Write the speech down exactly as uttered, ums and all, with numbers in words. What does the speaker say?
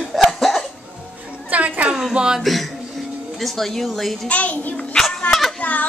Turn camera Von B. This for you, lady. Hey, you.